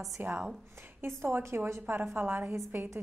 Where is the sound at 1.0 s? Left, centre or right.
Right.